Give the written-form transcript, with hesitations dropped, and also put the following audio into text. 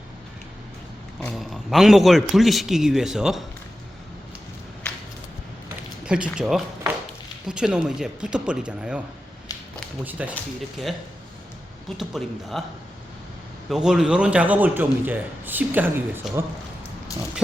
망목을 분리시키기 위해서 펼쳤죠. 붙여놓으면 이제 붙어버리잖아요. 보시다시피 이렇게 붙어버립니다. 요런 작업을 좀 이제 쉽게 하기 위해서.